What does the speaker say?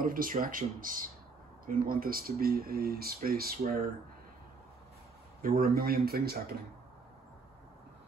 Of distractions. I didn't want this to be a space where there were a million things happening.